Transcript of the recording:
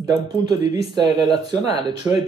Da un punto di vista relazionale, cioè